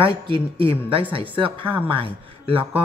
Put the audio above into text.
ได้กินอิ่มได้ใส่เสื้อผ้าใหม่ แล้วก็